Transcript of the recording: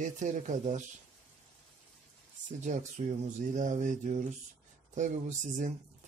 Yeteri kadar sıcak suyumuzu ilave ediyoruz. Tabi bu sizin